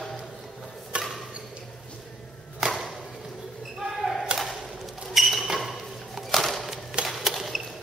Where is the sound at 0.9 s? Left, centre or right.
Right.